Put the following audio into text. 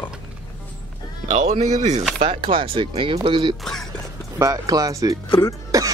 Oh, nigga, this is fat classic. Nigga, fuck is it? Fat classic.